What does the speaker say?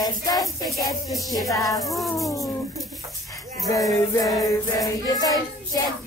Don't forget to shiver. Ooh. Row, row, row your boat gently.